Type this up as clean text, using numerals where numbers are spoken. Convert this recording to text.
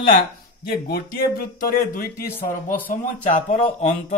ହେଲା ଯେ ଗୋଟିଏ ବୃତ୍ତରେ ଦୁଇଟି ସର୍ବସମ ଚାପର ଅନ୍ତର।